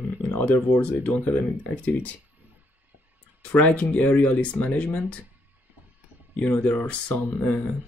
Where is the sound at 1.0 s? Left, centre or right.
Left.